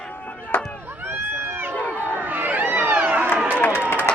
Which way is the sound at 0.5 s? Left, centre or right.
Left.